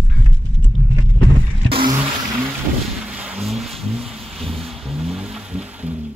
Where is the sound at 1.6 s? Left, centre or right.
Centre.